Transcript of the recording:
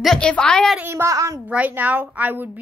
If I had aimbot on right now, I would be.